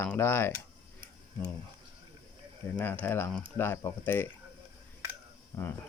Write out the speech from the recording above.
ลังได้ นี่ เดินหน้าถอยหลังได้ปกติ